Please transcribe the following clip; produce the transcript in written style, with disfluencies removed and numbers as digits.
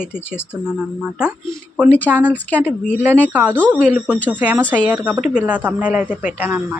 అయితే చేస్తున్నాను అనమాట. కొన్ని ఛానల్స్కి అంటే వీళ్ళనే కాదు, వీళ్ళు కొంచెం ఫేమస్ అయ్యారు కాబట్టి వీళ్ళ తమ్నైల్ అయితే పెట్టాను అనమాట.